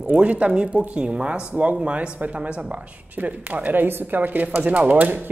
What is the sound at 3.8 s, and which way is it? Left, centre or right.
Speech, right.